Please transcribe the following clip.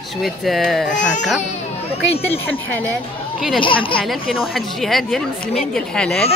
شوية هكا. وكاين حتى اللحم حلال. كاين اللحم حلال، كاينه واحد الجهة ديال المسلمين ديال الحلال.